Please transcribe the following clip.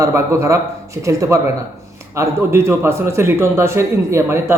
তার ভাগ্য খারাপ, সে খেলতে পারবে না। আর দ্বিতীয় পার্সন হচ্ছে লিটন দাসের মানে তার।